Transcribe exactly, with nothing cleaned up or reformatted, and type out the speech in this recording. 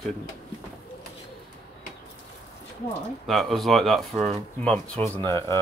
Couldn't. Why? That was like that for months, wasn't it? Uh,